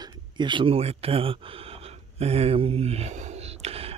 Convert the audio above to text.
יש לנו את.